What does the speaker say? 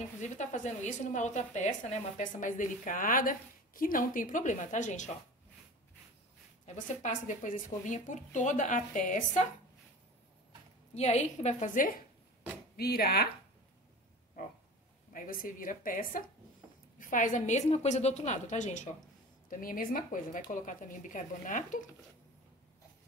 Inclusive, tá fazendo isso numa outra peça, né? Uma peça mais delicada, que não tem problema, tá, gente? Ó. Aí você passa depois a escovinha por toda a peça. E aí, o que vai fazer? Virar, ó. Aí você vira a peça e faz a mesma coisa do outro lado, tá, gente? Ó. Também a mesma coisa, vai colocar também o bicarbonato.